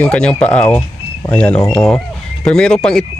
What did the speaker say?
Yung kanyang paa, oh. Ayan, oh. Pero meron pang